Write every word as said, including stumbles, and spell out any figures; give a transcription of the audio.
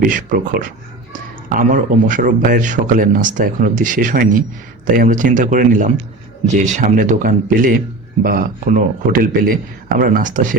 বেশ প্রখর। আমার ও মোশাররফ ভাইয়ের সকালের নাস্তা এখন অবধি শেষ হয়নি, তাই আমরা চিন্তা করে নিলাম যে সামনে দোকান পেলে বা কোনো হোটেল পেলে আমরা নাস্তা সেরে।